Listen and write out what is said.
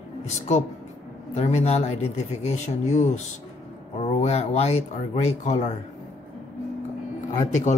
Scope, terminal identification use, or white or gray color. Article.